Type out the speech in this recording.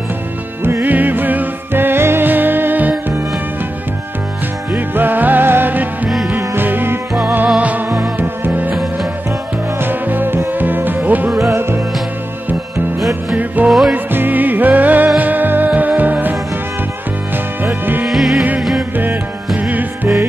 We will stand. Divided we may fall. Oh, brother, let your voice be heard. That here you're meant to stay.